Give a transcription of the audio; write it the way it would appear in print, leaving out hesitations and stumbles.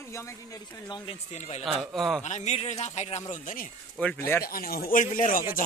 M1887 long range थियो नि पहिला। भने मिड रेन्जमा फाइट राम्रो हुन्छ नि। Old player. अनि ओल्ड प्लेयर भएको।